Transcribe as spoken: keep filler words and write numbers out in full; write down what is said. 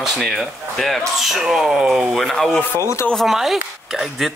Dames en heren. Damn. Zo, een oude foto van mij. Kijk dit.